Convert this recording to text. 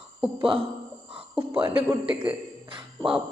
ഉപ്പാന്റെ കുട്ടിക്ക് മാപ്പ്.